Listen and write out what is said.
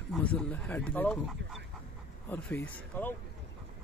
मजल हेड देखो और फेस।